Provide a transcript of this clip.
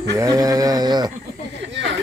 Yeah.